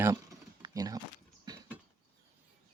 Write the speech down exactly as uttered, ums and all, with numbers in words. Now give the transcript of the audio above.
นะครับ นี่นะครับ